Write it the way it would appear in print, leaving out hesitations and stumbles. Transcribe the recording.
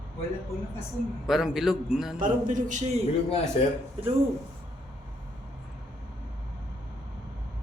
Wala po nakasunod. Parang bilog na ano. Parang bilog siya eh. Bilog nga, sir. Bilog.